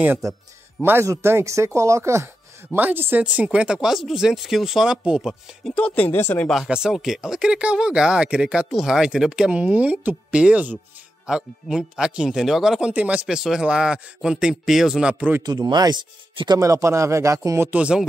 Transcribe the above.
Mais o tanque, você coloca mais de 150, quase 200 quilos só na popa. Então a tendência na embarcação é o quê? Ela querer cavalgar, querer caturrar, entendeu? Porque é muito peso aqui, entendeu? Agora quando tem mais pessoas lá, quando tem peso na proa e tudo mais, fica melhor para navegar com um motorzão.